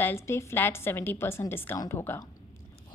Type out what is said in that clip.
पे flat 70% discount होगा।